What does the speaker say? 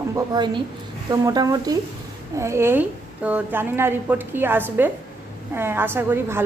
সম্ভব হয়নি। তো মোটামুটি এই তো জানি না রিপোর্ট কি আসবে, আশা করি ভালো।